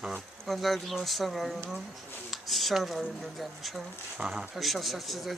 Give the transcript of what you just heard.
Mən də Ermənistan rayonunun Sisian rayonundan gəlmişəm. 88-də.